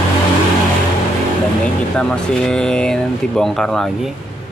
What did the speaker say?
Dan ini kita masih nanti bongkar lagi.